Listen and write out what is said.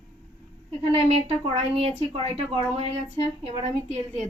এখানে আমি একটা কড়াই নিয়েছি, কড়াইটা গরম হয়ে গেছে। এবার আমি তেল দিয়ে